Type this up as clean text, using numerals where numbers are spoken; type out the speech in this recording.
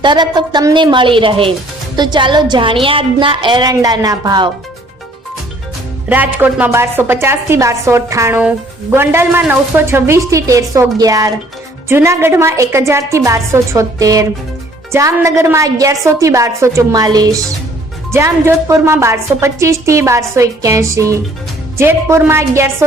તરત જ તમને મળી રહે. તો ચાલો જાણીએ આજના એરંડાના ભાવ. રાજકોટમાં 1250થી 1298, ગોંડલમાં 926થી 1311, જુનાગઢમાં 1000થી 1276, જામનગરમાં 1100થી 1244, જામજોધપુરમાં 1225થી 1281, જેતપુરમાં 1100.